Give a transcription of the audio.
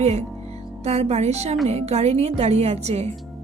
বিবেক তার বাড়ির সামনে গাড়ি নিয়ে দাঁড়িয়ে আছে।